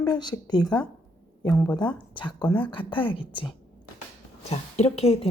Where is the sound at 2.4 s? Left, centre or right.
Centre.